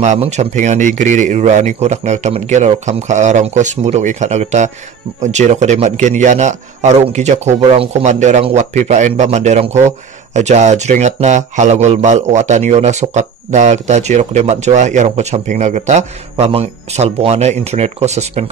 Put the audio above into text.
Maming champengani gri re·ruraaniko dakna gita man·gen aro kam ka·arangko smooth ong·e ka·na gita jerakode man·gen iana aro ong·gija koborrangko manderang watpepraenba manderangko jajrengatna hala golmal ong·ataniona sokatna gita jerakode man·jawa, iarangko champengna gita uamang salbongana internet-ko suspend.